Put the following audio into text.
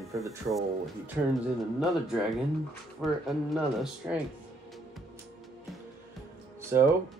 For the troll, he turns in another dragon for another strength. So,